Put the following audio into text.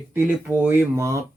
വീട്ടിൽ പോയി.